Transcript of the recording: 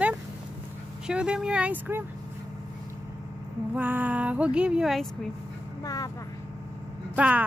Show them your ice cream. Wow, who gave you ice cream? Baba. Baba.